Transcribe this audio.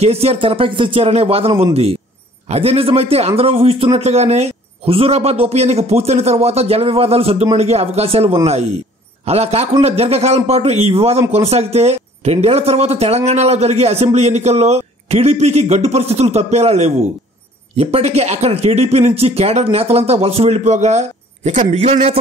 కేసీఆర్ తెరపైకి తెచ్చారనే వాదన ఉంది. అదే నిజమైతే అందరూ ఊహిస్తున్నట్లుగానే హుజూరాబాద్ ఉప ఎన్నిక పూర్తయిన తర్వాత జల వివాదాలు సద్దుమణిగే అవకాశాలు ఉన్నాయి. అలా కాకుండా దీర్ఘకాలం పాటు ఈ వివాదం కొనసాగితే 2 ఏళ్ల తర్వాత తెలంగాణలో జరిగే అసెంబ్లీ ఎన్నికల్లో టీడీపీకి గడ్డు పరిస్థితులు తప్పేలా లేవు. ఇప్పటికే అక్కడ టీడీపీ నుంచి కేడర్ నేతలంతా వలస వెళ్లిపోగా ఇక మిగిలిన నేతలు.